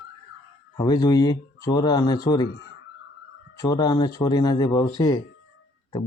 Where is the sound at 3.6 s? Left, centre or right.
Centre.